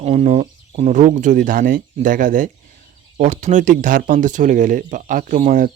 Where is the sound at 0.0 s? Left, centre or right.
Right.